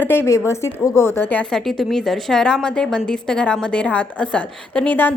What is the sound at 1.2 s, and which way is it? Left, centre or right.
Speech, left.